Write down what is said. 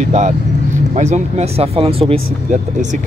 Mas vamos começar falando sobre esse.